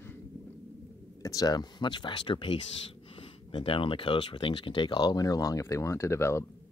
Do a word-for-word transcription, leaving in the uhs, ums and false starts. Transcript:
It's a much faster pace than down on the coast where things can take all winter long if they want to develop.